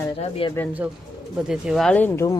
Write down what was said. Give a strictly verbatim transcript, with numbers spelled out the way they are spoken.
Rabia બેન જો બધેથી વાળીને રૂમ.